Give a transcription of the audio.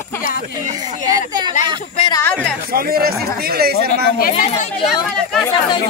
Ya quisiera. La insuperable. Son irresistibles, dice hermano. Esa soy yo. Esa soy.